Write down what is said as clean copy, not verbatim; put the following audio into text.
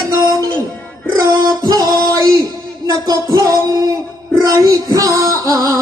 นงรอคอยนะก็คงไร้ค่า